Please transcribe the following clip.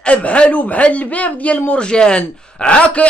بحالو بحال الباب ديال مرجان، عاكي.